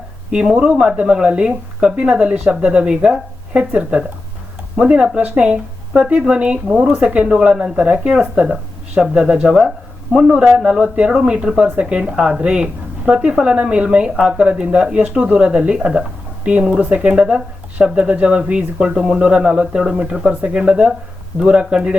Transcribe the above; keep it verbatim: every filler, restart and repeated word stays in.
ಈ ಮೂರೂ ಮಾಧ್ಯಮಗಳಲ್ಲಿ ಕಬ್ಬಿಣದಲ್ಲಿ ಶಬ್ದದ ವೇಗ ಹೆಚ್ಚಿರ್ತದೆ. ಮುಂದಿನ ಪ್ರಶ್ನೆ, ಪ್ರತಿಧ್ವನಿ ಮೂರು ಸೆಕೆಂಡುಗಳ ನಂತರ ಕೇಳಿಸ್ತದ. ಶಬ್ದದ ಜವ ಮುನ್ನೂರ ನಲವತ್ತೆರಡು metre per second ಆದರೆ ಪ್ರತಿಫಲನ ಮೇಲ್ಮೈ ಆಕರದಿಂದ ಎಷ್ಟು ದೂರದಲ್ಲಿ ಅದ? ಟಿ ಮೂರು ಸೆಕೆಂಡ್ ಅದ. ಶಬ್ದದ ಜವ V is equal to ಮುನ್ನೂರ ನಲವತ್ತೆರಡು metre per second ಅದ. ದೂರ ಕಂಡುಹಿಡಿಯ.